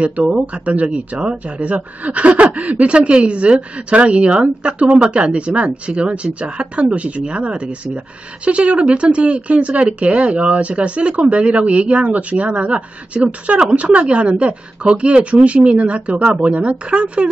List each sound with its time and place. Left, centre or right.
0.0 s speech: right